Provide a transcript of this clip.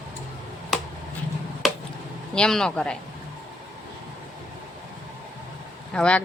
એમ ન કરાય. હવે.